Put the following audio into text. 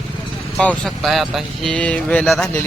पाहू शकताय, आता ही वेला झालेली.